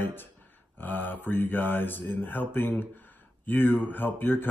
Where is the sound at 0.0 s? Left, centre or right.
Left.